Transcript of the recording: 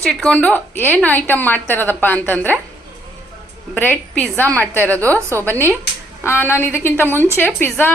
ಇಟ್ಕೊಂಡು ಏನು ಐಟಮ್ ಮಾಡ್ತಾ ಇರೋದಪ್ಪ ಅಂತಂದರೆ ಬ್ರೆಡ್ ಪಿಜ್ಜಾ ಮಾಡ್ತಾ ಇರೋದು. ಸೊ ಬನ್ನಿ, ನಾನು ಇದಕ್ಕಿಂತ ಮುಂಚೆ ಪಿಜ್ಜಾ.